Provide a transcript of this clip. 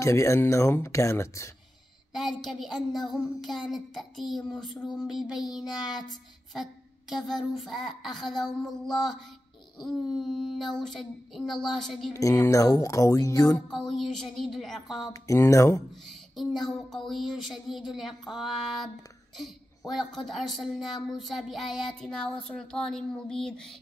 بأنهم كانت. ذلك بأنهم كانت تأتيهم رسلهم بالبينات فكفروا فأخذهم الله إن الله شديد العقاب. إنه قوي. إنه قوي شديد العقاب. إنه قوي شديد العقاب. ولقد أرسلنا موسى بآياتنا وسلطان مبين.